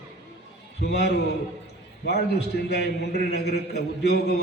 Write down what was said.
ಸುಮಾರು ಭಾಳ ದಿವಸದಿಂದ ಈ ಮುಂಡ್ರಿ ನಗರಕ್ಕೆ ಉದ್ಯೋಗ.